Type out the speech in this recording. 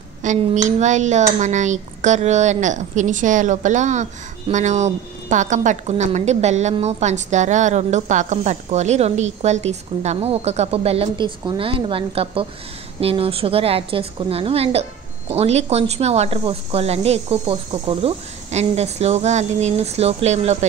And mean while మన ఈ cooker and finish అయ్యే లోపల మనం పాకం పట్టుకుందామండి. బెల్లము పంచదార రెండు పాకం పట్టుకోవాలి. రెండు ఈక్వల్ తీసుకుంటాము. ఒక కప్పు బెల్లం తీసుకున్నా అండ్ 1 కప్పు నేను షుగర్ యాడ్ చేసుకున్నాను. అండ్ ఓన్లీ కొంచెమే వాటర్ పోసుకోవాలండి, ఎక్కువ పోసుకోకూడదు. అండ్ స్లోగా అది నేను స్లో ఫ్లేమ్లో.